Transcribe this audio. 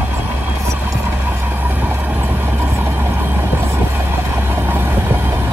(no speech)